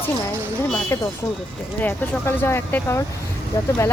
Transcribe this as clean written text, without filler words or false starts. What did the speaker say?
মায়ের মন্দিরে মাকে দর্শন করতে। মানে এত সকালে যাওয়ার একটাই কারণ, যত বেলা।